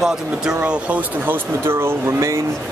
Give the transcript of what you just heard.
Maduro, host and host Maduro remain